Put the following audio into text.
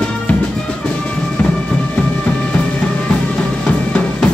(no speech)